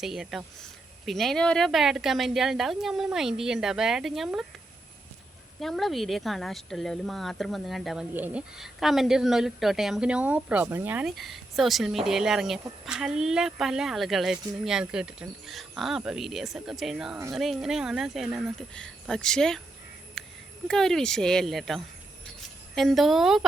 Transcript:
ചെയ്യട്ടോ. പിന്നെ അതിന് ഓരോ ബാഡ് കമൻറ്റുകളുണ്ടാവും, നമ്മൾ മൈൻഡ് ചെയ്യണ്ട. ബാഡ് നമ്മളെ വീഡിയോ കാണാൻ ഇഷ്ടമുള്ളവർ മാത്രം വന്ന് കണ്ടാൽ മതി. അതിന് കമൻറ്റ് ഇടുന്നവർ ഇട്ടോട്ടെ, നമുക്ക് നോ പ്രോബ്ലം. ഞാൻ സോഷ്യൽ മീഡിയയിൽ ഇറങ്ങിയപ്പോൾ പല പല ആളുകളായിരുന്നു ഞാൻ കേട്ടിട്ടുണ്ട്, അപ്പോൾ വീഡിയോസൊക്കെ ചെയ്യുന്ന അങ്ങനെ ഇങ്ങനെയാണ് ചെയ്യുന്നതെന്നൊക്കെ. പക്ഷേ എനിക്കതൊരു വിഷയമല്ല കേട്ടോ. എന്തോ.